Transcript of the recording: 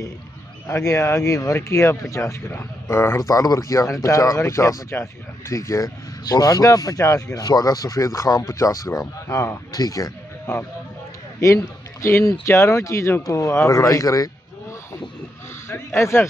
आगे आगे वर्किया 50 ग्राम। हड़ताल वर्किया 50 ग्राम। ठीक है। सुहागा 50 ग्राम। सुहागा सफ़ेद खाम 50 ग्राम। हाँ ठीक है। हाँ, इन चारों चीज़ों को आप रगड़ाई करें। ऐसा।